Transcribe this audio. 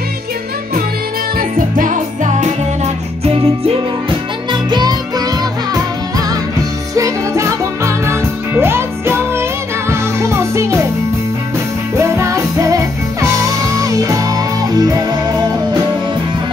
In the morning and I step outside and I take a deep breath and I get real high and I scream at the top of my lungs, what's going on? Come on, sing it. When I said, hey, yeah, yeah.